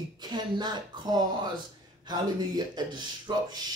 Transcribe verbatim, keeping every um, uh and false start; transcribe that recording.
Cannot cause, hallelujah, a disruption.